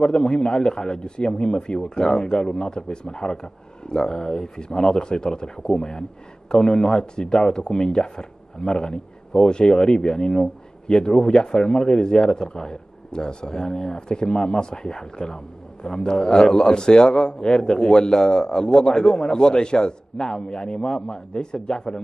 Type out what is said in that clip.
ده مهم نعلق على جزئية مهمة فيه، والكلام اللي قاله الناطق باسم الحركة. نعم. في مناطق سيطرة الحكومة، يعني كونه انه هذه الدعوة تكون من جعفر المرغني فهو شيء غريب، يعني انه يدعوه جعفر المرغني لزيارة القاهرة. نعم صحيح. يعني افتكر ما صحيح الكلام ده غير الصياغة غير دقيق ولا الوضع شاذ. نعم، يعني ما ليست جعفر.